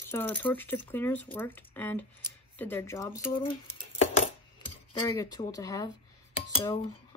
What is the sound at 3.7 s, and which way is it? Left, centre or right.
Dishes, centre.